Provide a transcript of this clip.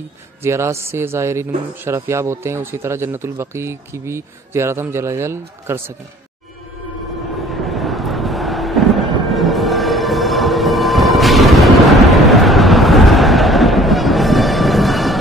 ज़ियारत से ज़ायरीन शरफ़याब होते हैं, उसी तरह जन्नतुल बक़ी की भी ज़ियारत हम जल्द अज़ जल्द कर सकें।